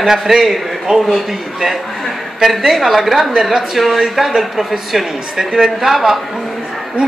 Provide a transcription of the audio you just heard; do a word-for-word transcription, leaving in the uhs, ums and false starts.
Una freve o un'otite, perdeva la grande razionalità del professionista e diventava un, un